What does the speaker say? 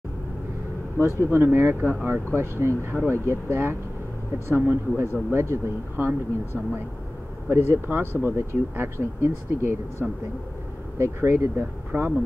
Most people in America are questioning, how do I get back at someone who has allegedly harmed me in some way? But is it possible that you actually instigated something that created the problem?